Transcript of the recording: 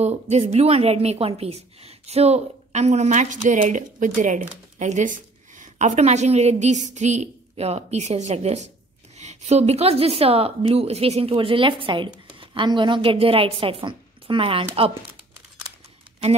This blue and red make one piece. So I'm going to match the red with the red like this. After matching, we get these three pieces like this. So because this blue is facing towards the left side, I'm going to get the right side from my hand up. And